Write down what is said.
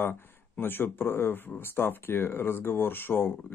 Насчет вставки разговор шел.